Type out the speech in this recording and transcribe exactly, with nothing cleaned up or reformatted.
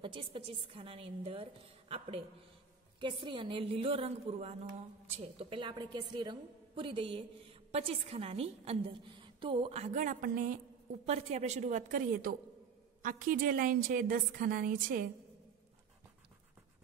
પચીસ પચીસ ખાનાની અંદર આપણે કેસરી અને લીલો રંગ પૂરવાનો છે. તો પહેલાં આપણે કેસરી રંગ પૂરી દઈએ પચીસ ખાનાની અંદર. તો આગળ આપણને ઉપરથી આપણે શરૂઆત કરીએ તો આખી જે લાઈન છે એ દસ ખાનાની છે.